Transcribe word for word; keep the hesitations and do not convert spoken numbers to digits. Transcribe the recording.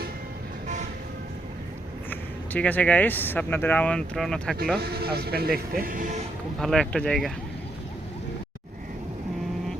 ঠিক আছে গাইস, আপনাদের আমন্ত্রণও থাকলো, আসবেন দেখতে, খুব ভালো একটা জায়গা। উম,